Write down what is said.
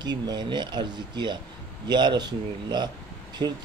कि मैंने अर्ज़ किया, या रसूलुल्लाह, फिर।